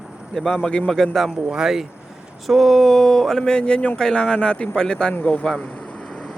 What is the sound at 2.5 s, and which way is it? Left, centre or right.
Speech, centre.